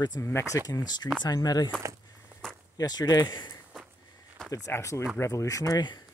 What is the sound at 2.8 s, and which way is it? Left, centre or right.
Speech, left.